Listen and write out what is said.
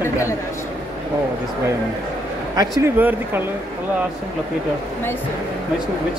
Oh, this by me. Actually, where the Kallar Ashram located? Mysore. Mysore, which